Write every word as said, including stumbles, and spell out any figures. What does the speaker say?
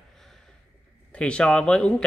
Thì so với uống.